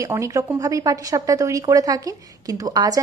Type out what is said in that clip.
অনেক রকমভাবেই পাটিসাপটা তৈরি করে থাকেন, কিন্তু আজ